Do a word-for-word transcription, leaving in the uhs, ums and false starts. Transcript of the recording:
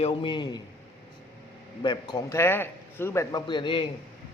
Realme แบบของแท้ซื้อแบตมาเปลี่ยนเอง